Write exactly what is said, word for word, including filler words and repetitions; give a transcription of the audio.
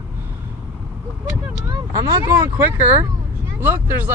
Go quicker, Mom. She has I'm not going a flip quicker. phone. She has a Look, there's like.